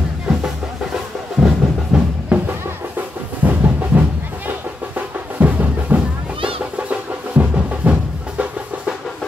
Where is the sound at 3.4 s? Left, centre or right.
Right.